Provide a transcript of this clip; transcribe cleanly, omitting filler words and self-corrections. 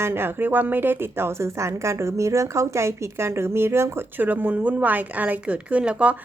เรียกว่าไม่ได้ติดต่อสื่อสารกัน หรือมีเรื่องเข้าใจผิดกัน หรือมีเรื่องชุลมุนวุ่นวายอะไรเกิดขึ้น แล้วก็